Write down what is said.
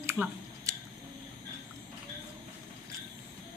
കൊള്ളാം.